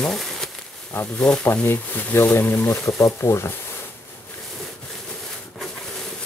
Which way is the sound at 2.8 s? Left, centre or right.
Left.